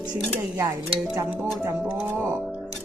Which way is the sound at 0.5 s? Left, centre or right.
Right.